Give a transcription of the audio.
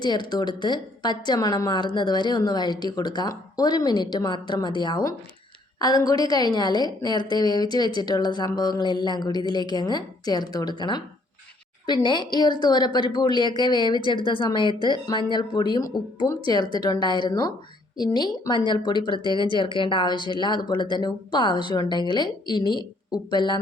ചേർത്ത് കൊടുത്ത് പച്ചമണം മാറുന്നത് വരെ ഒന്ന് വഴറ്റി കൊടുക്കാം. 1 മിനിറ്റ് മാത്രം മതിയാവും. അതും കൂടി കഴിഞ്ഞാൽ നേരത്തെ വേവിച്ച് വെച്ചിട്ടുള്ള സംഭവങ്ങളെല്ലാം കൂടി ഇതിലേക്ക് അങ്ങ് ചേർത്ത് കൊടുക്കണം. പിന്നെ ഈ ഒരു തുവരപ്പരിപ്പ് ഉള്ളിയൊക്കെ വേവിച്ചെടുത്ത സമയത്ത് മഞ്ഞൾപ്പൊടിയും ഉപ്പും ചേർത്തിട്ടുണ്ടായിരുന്നു. ഇനി മഞ്ഞൾപ്പൊടി പ്രത്യേകം ചേർക്കേണ്ട ആവശ്യമില്ല. അതുപോലെ തന്നെ ഉപ്പ് ആവശ്യമുണ്ടെങ്കിൽ ഇനി ഉപ്പെല്ലാം.